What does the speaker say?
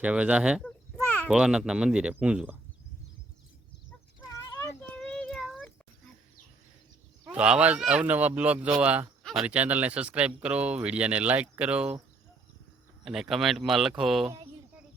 કે હવે જાહે ભોળાનાથના મંદિરે પૂંજવા. તો આવા જ અવનવા બ્લોગ જોવા મારી ચેનલને સબસ્ક્રાઈબ કરો, વિડીયાને લાઈક કરો અને કમેન્ટમાં લખો.